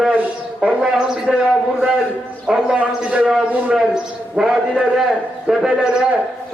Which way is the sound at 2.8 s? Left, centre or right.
Right.